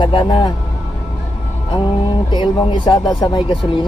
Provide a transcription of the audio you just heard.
Sagana. Ang tiil mo nga isa da sa may gasolina.